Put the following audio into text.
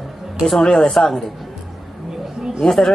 Que es un río de sangre. Y en este río